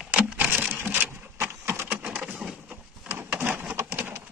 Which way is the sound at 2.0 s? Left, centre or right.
Centre.